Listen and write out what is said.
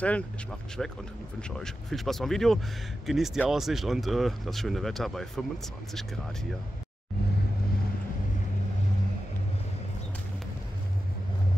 Ich mache mich weg und wünsche euch viel Spaß beim Video. Genießt die Aussicht und das schöne Wetter bei 25 Grad hier.